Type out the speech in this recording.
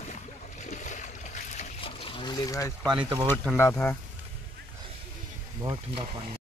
Finally guys पानी तो बहुत ठंडा था, बहुत ठंडा पानी।